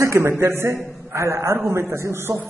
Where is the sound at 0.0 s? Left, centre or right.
Right.